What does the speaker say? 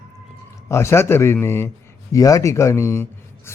अशा तऱ्हेने या ठिकाणी.